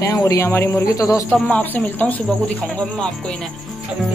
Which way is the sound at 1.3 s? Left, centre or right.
Left.